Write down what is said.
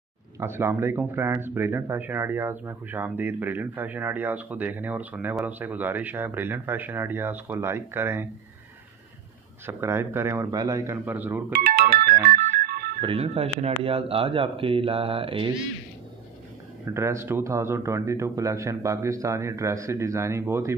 अस्सलाम वालेकुम friends, brilliant fashion ideas में खुशामदीद। Brilliant fashion ideas को देखने और सुनने वालों से गुजारिश है, brilliant fashion ideas को लाइक करें, सब्सक्राइब करें और बेल आइकन पर ज़रूर क्लिक करें। Friends, brilliant fashion ideas आज आपके लिए लाया है इस dress 2022 collection, Pakistani dress designing बहुत ही।